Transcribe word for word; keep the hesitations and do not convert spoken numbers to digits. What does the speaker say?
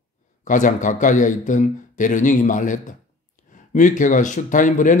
가장 가까이에 있던 베르닝이 말했다. 뮈케가 슈타인브레너.